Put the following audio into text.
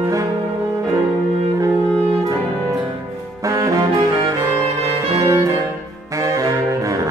(no speech)